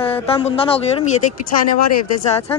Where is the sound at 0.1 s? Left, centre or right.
Centre.